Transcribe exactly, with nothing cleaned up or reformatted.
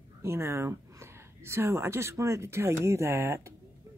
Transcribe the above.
You know. So I just wanted to tell you that.